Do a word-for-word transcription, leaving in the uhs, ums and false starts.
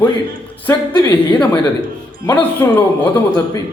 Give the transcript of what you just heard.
పోయి శక్తి విహీనమైనది. మనస్సుల్లో మోదము తప్పి.